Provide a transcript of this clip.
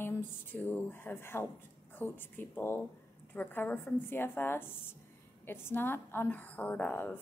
Claims to have helped coach people to recover from CFS. It's not unheard of.